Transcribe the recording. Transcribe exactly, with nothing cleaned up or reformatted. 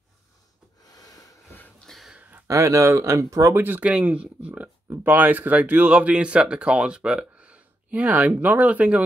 I don't know, I'm probably just getting biased because I do love the Insecticons, but yeah, I'm not really thinking of